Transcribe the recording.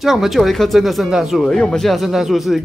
这样我们就有一棵真的圣诞树了，因为我们现在圣诞树是。